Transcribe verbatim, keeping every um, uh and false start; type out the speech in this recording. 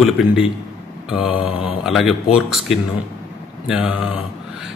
పిండి, అలాగే pork skin.